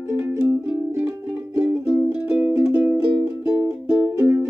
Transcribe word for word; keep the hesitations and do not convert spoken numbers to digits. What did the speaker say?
(no speech)